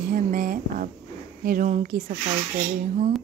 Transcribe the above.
मैं अब रूम की सफाई कर रही हूँ।